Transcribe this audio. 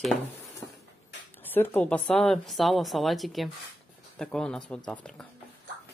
Сыр, колбаса, сало, салатики. Такой у нас вот завтрак.